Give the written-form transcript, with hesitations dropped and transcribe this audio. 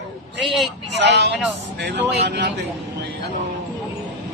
3.8 bigay. Ay, ano, Sounds, ayun ang mga ano 2.8 bigay. natin. May ano,